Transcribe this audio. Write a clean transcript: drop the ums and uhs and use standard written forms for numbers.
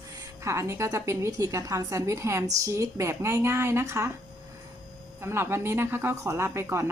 ค่ะ อันนี้ก็จะเป็นวิธีการทำแซนด์วิชแฮมชีสแบบง่าย ๆนะคะ สำหรับวันนี้นะคะก็ขอลาไปก่อน